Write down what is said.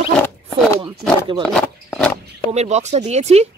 Foam যাকে বলে, ফোমের বক্সটা দিয়েছি।